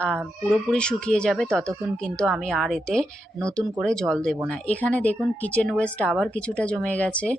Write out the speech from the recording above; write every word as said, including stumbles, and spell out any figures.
পুরোপুরি শুকিয়ে যাবে ততক্ষণ কিন্তু আমি আর এতে নতুন করে জল দেব না। এখানে দেখুন কিচেন ওয়েস্ট আবার কিছুটা জমে গেছে।